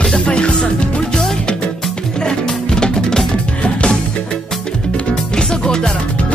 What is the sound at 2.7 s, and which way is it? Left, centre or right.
Music, centre.